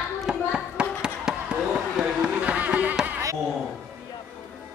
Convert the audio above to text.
Oh, 3 Juli nanti. Oh.